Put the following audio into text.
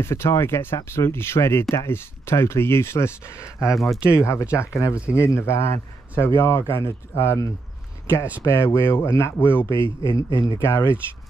If a tyre gets absolutely shredded, that is totally useless. I do have a jack and everything in the van, so we are going to get a spare wheel, and that will be in the garage.